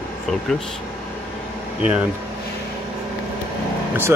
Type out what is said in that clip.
Focus. And I said